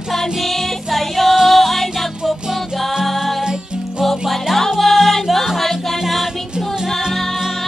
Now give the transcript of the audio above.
Kami sa'yo ay nagpupugay. O Palawan, mahal ka naming tunay.